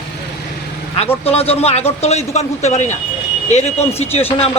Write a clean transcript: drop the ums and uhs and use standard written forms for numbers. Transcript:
আগরতলা জন্ম, আগরতলায় দোকান খুলতে পারি না, এরকম সিচুয়েশনে আমরা।